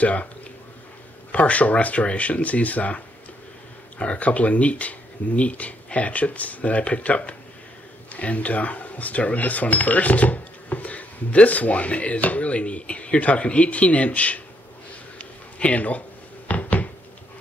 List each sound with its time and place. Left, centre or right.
0.0 s speech: left
1.3 s speech: left
4.0 s speech: left
15.1 s a sound: left